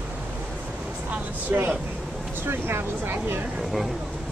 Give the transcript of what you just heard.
All the street novels right here.